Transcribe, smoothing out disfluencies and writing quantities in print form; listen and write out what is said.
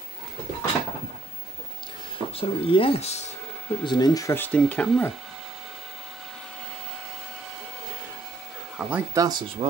So yes, it was an interesting camera. I like that as well.